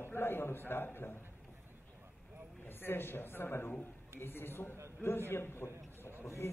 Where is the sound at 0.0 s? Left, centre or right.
Left.